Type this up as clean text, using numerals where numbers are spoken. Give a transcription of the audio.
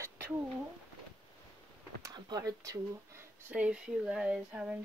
two. Part two. So if you guys haven't